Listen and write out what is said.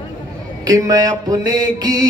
कि मैं अपने गीत।